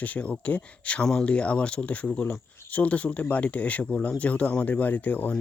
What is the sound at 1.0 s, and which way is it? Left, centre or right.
Speech, centre.